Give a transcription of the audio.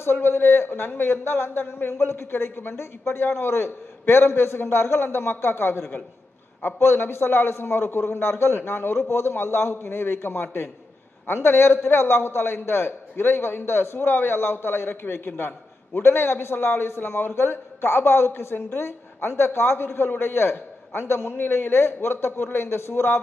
சொல்வதிலே நன்மை இருந்தால் அந்த நன்மை உங்களுக்கு கிடைக்கும் என்று இப்படியான ஒரு பேரம் பேசுகின்றார்கள் அந்த மக்கா காவிர்கள். அப்போது நபி ஸல்லல்லாஹு அலைஹி வஸல்லம் அவர்கள் கூறுகின்றார்கள், நான் ஒருபோதும் அல்லாஹுக்கு இணை வைக்க மாட்டேன். அந்த நேரத்திலே அல்லாஹு தாலா இந்த சூறாவை அல்லாஹு தாலா இறக்கி வைக்கின்றான். உடனே நபி ஸல்லல்லாஹு அலைஹி வஸல்லம் அவர்கள் காபாவுக்கு சென்று அந்த காவிர்களுடைய அந்த முன்னிலையிலே உரத்த குரலில் இந்த சூறாவை